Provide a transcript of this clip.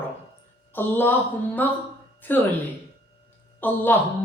আল্লাহুম্মা গফিরলি, আল্লাহুম্মা।